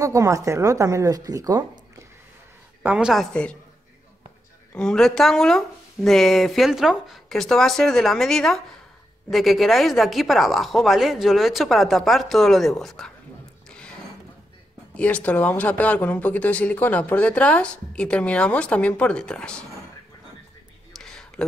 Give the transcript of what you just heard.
Cómo hacerlo, también lo explico. Vamos a hacer un rectángulo de fieltro, que esto va a ser de la medida de que queráis de aquí para abajo, ¿vale? Yo lo he hecho para tapar todo lo de vodka. Y esto lo vamos a pegar con un poquito de silicona por detrás y terminamos también por detrás. Lo